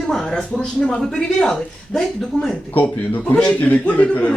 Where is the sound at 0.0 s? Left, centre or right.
Centre.